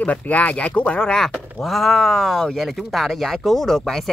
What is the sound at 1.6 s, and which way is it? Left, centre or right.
Speech, centre.